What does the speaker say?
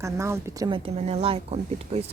Канал, підтримайте мене лайком, підпискою.